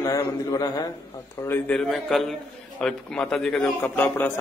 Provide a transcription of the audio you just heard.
नया मंदिर बना है और थोड़ी देर में कल अभी माता जी का जो कपड़ा वपड़ा।